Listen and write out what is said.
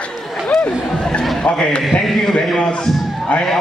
Okay, thank you very much.